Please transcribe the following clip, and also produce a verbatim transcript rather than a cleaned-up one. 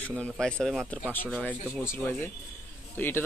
সুন্দর প্রাইস হবে মাত্র পাঁচশো টাকা, একদম হোলসেল প্রাইসে। তো এটা।